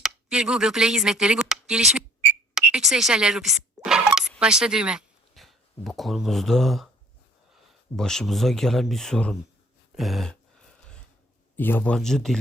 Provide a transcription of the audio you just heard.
1 Google Play hizmetleri gelişmiş 3 Seyşeller Rupis. Başla düğme. Bu konumuzda başımıza gelen bir sorun. Yabancı dil.